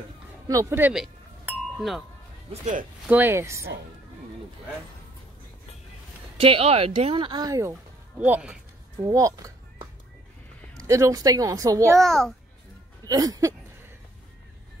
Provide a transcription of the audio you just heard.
No, put that back. No. What's that? Glass. Oh, glass. JR, down the aisle. Walk. Walk. It don't stay on, so walk. No.